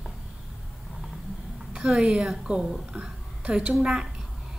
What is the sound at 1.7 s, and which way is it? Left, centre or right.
Speech, centre.